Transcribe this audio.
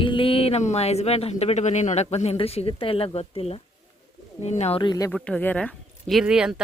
ಇಲ್ಲಿ ನಮ್ಮ ಯಜಮಾನ್ರ ಹಂಟಬಿಟ್ಟು ಬನ್ನಿ ನೋಡಕ್ಕೆ ಬಂದೇನ್ರಿ, ಸಿಗುತ್ತಾ ಇಲ್ಲ ಗೊತ್ತಿಲ್ಲ. ನಿನ್ನೆ ಅವರು ಇಲ್ಲೇ ಬಿಟ್ಟು ಹೋಗ್ಯಾರ, ಇರ್ರಿ ಅಂತ.